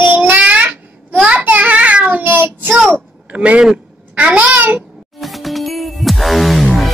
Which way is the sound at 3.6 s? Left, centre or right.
Centre.